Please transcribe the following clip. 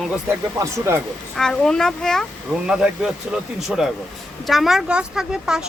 গজ থাকবে 500 টাকা গজ। আর ওড়না ভাইয়া? রন্না থাকবে হচ্ছিল 300 টাকা গজ। জামার গজ থাকবে 500।